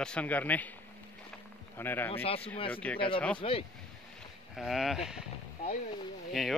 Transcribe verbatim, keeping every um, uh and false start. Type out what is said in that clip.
दर्शन गर्ने भनेर हामी रोकिएका छौँ। यहीँ हो।